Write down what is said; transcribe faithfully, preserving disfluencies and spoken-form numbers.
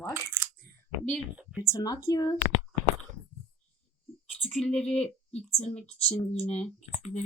Var. Bir tırnak yağı. Kütikülleri ittirmek için yine kütikülleri.